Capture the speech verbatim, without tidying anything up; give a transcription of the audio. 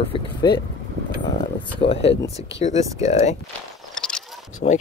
Perfect fit. Uh, let's go ahead and secure this guy. So make